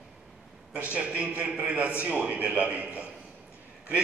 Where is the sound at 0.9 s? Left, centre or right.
Right.